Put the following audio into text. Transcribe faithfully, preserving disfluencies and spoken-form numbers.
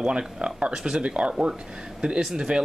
Want a art, specific artwork that isn't available.